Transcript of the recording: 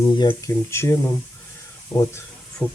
Ніяким чином. От.